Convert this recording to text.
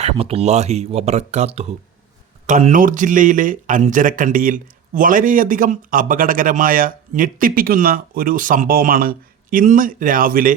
വറഹ്മത്തുള്ളാഹി വബറകാതുഹു. കണ്ണൂർ ജില്ലയിലെ അഞ്ചരക്കണ്ടിയിൽ വളരെയധികം അപകടകരമായ ഞെട്ടിപ്പിക്കുന്ന ഒരു സംഭവമാണ് ഇന്ന് രാവിലെ